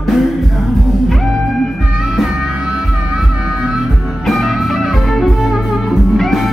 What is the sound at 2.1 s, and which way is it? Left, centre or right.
Music, centre.